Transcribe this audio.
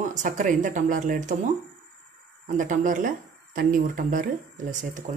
சர்க்கரை எந்த டம்ளரில் எடுத்தோமோ அந்த டம்ளரில் தண்ணி ஒரு டம்ளரு இதில் சேர்த்துக்கொள்ளலாம்.